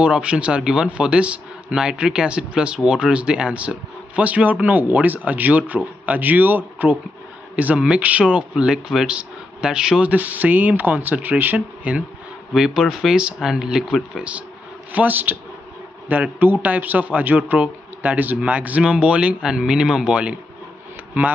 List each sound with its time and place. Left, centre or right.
0.0 s a man's voice: centre
14.9 s a man's voice: right